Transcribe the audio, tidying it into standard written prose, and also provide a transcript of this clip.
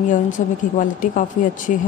और इन सभी की क्वालिटी काफ़ी अच्छी है।